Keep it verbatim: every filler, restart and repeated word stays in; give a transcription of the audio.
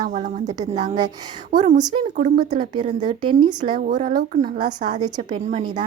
வலம் வந்துட்டு இருந்தாங்க. ஒரு முஸ்லீம் குடும்பத்தில் பிறந்து டென்னிஸில் ஓரளவுக்கு நல்லா சாதித்த பெண்மணி தான்.